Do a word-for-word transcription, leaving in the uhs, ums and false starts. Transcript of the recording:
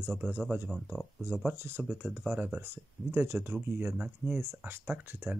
Zobrazować Wam to, zobaczcie sobie te dwa rewersy. Widać, że drugi jednak nie jest aż tak czytelny.